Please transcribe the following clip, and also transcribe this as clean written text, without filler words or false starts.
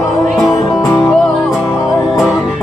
Oh, oh, oh.